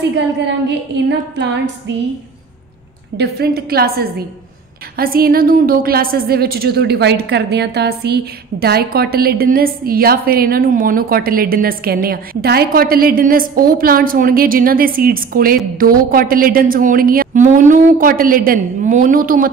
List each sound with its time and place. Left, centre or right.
0.1 s a woman's voice: right
3.2 s a woman's voice: right